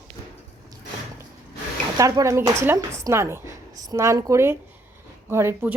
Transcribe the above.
তারপর আমি গেছিলাম স্নানে, স্নান করে ঘরের পুজো।